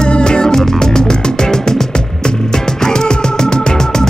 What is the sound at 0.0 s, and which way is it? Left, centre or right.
Music, left.